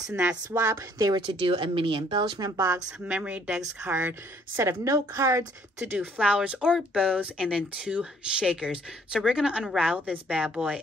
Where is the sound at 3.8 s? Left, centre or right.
Right.